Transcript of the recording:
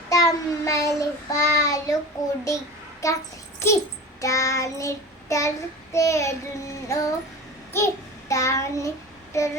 തമ്മലി പാലു കുടിക്കാൻ കിട്ടാനിട്ടർ തേടുന്നു, കിട്ടാനിട്ടർ.